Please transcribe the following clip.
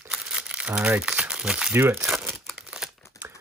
All right, let's do it.